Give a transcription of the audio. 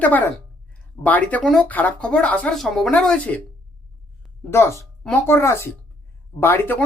পারেন। বাড়িতে কোনো খারাপ খবর আসার সম্ভাবনা রয়েছে। 10, মকর রাশি। বাড়িতে কোনো